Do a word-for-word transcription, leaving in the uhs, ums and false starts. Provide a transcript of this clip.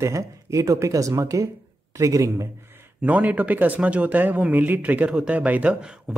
हैं atopic asthma के triggering में। Non atopic asthma जो होता है वो मेनली ट्रिगर होता है बाय the.